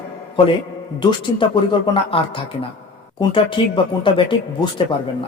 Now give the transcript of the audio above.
ফলে দুশ্চিন্তা পরিকল্পনা আর থাকে না। কোনটা ঠিক বা কোনটা ব্যাঠিক বুঝতে পারবেন না।